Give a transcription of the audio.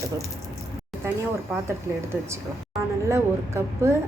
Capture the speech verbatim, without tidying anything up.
தனியாக ஒரு பாத்திரத்தில் எடுத்து வச்சுக்கலாம். நல்லா ஒரு கப்பு.